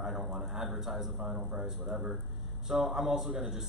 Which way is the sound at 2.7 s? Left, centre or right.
Centre.